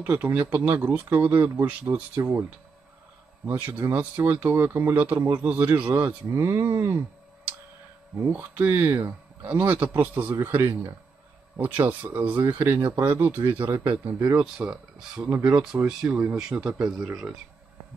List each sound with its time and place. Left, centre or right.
0.0 s speech: right
3.4 s speech: right
5.9 s speech: right
8.3 s speech: right
10.4 s speech: right
11.5 s speech: right
13.6 s speech: right
13.8 s speech: right
14.7 s speech: centre